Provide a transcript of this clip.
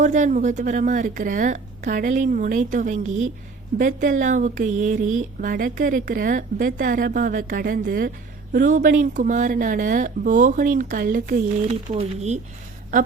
யோர்தான் முகத்துவரமாக இருக்கிற கடலின் முனை துவங்கி பெத்தெல்லாவுக்கு ஏறி வடக்க இருக்கிற பெத் அரபாவை கடந்து ரூபனின் குமாரனான போகனின் கல்லுக்கு ஏறி போய்.